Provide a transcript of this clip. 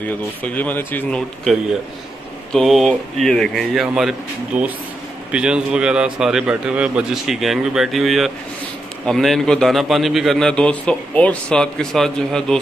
है दोस्तों, ये मैंने चीज़ नोट करी है। तो ये देखें, ये हमारे दोस्त पिजन्स वगैरह सारे बैठे हुए हैं, बजिश की गैंग भी बैठी हुई है। हमने इनको दाना पानी भी करना है दोस्तों, और साथ के साथ जो है दोस्तों।